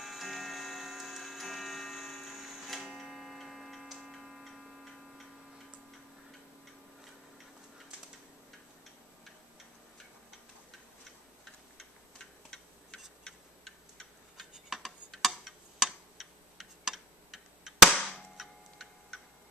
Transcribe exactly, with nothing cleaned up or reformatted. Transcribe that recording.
(no speech)